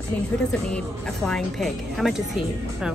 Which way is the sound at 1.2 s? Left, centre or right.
Centre.